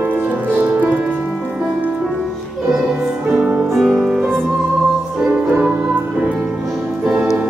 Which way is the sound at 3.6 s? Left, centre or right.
Centre.